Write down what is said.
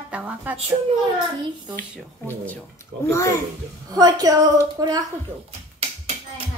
った、わかった。どうしよう、包丁。分けちゃえばいいんじゃない。包丁、これは包丁。はい。